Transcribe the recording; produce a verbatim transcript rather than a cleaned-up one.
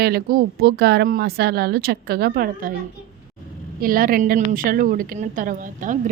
ఉప్పు, కారం, మసాలాలు చక్కగా పడతాయి. ఇలా రెండు నిమిషాలు ఉడికిన తర్వాత.